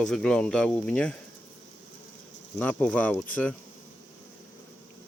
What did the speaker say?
Wygląda u mnie na powałce.